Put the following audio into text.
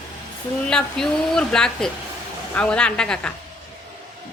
ஃபுல்லாக pure block. அவங்க தான் அண்டங்காக்கா.